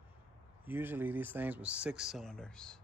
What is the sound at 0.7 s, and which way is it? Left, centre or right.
Speech, centre.